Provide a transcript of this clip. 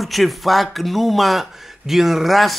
Ce fac numai din.